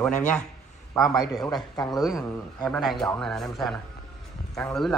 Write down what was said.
Anh em nha, 37 triệu đây, căn lưới thằng em nó đang dọn này nè anh em xem nè. Căn lưới là.